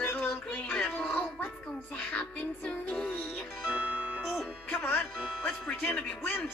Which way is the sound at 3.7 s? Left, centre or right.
Right.